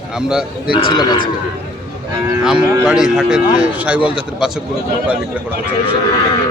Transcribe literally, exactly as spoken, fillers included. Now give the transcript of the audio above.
আমরা দেখছিলাম আজকে আমবাড়ি হাটের যে সাইওয়াল জাতের বাছুরগুলো প্রায় বিক্রয় করা হচ্ছে।